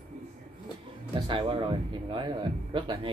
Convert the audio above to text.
Đã xài qua rồi thì nói là rất là hay.